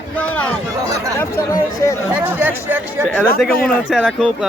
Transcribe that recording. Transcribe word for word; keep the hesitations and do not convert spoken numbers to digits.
এদের দেখে মনে হচ্ছে এরা খুব।